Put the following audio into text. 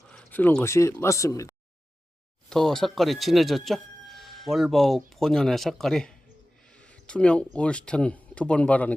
쓰는 것이 맞습니다. 더 색깔이 진해졌죠? 월바우 본연의 색깔이 투명 오일스텐 두 번 바르는.